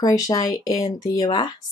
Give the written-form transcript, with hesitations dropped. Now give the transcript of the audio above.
Crochet in the US.